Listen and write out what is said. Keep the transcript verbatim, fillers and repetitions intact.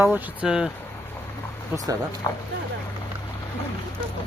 Сало чи це просте, так?